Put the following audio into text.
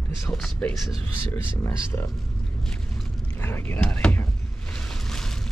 This whole space is seriously messed up. How do I get out of here?